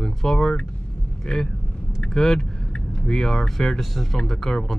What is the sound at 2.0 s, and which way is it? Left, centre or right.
Speech, centre.